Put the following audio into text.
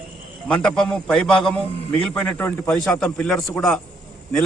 మంటపము పైభాగము మిగిలిపోయినటువంటి 10% pillars కూడా.